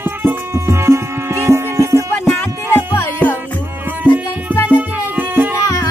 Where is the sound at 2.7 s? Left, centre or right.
Left.